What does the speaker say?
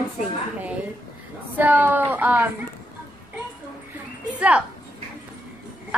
Okay. So.